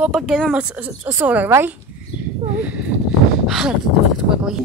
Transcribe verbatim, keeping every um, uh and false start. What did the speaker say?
Up again a soda, right? I have to do it quickly.